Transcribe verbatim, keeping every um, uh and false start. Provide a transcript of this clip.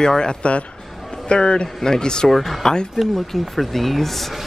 We are at the third Nike store. I've been looking for these.